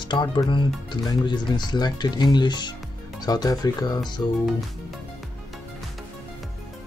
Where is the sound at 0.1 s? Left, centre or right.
Centre.